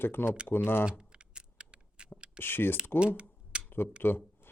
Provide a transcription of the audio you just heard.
Кнопку на шістку, тобто.